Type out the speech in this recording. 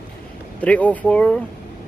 304.